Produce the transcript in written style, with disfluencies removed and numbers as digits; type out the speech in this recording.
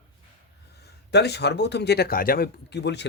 তাহলে সর্বপ্রথম যেটা কাজ আমি কি বলছিলাম।